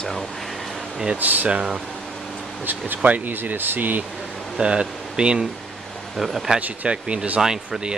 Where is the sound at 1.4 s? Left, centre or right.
Right.